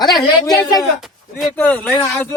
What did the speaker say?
અરે હેડ જાય છે. એક તો લઈને આવ્યો છું.